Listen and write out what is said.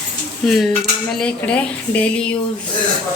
ಆಮೇಲೆ ಈ ಕಡೆ ಡೈಲಿ ಯೂಸ್.